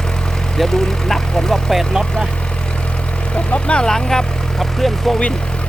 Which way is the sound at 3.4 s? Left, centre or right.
Left.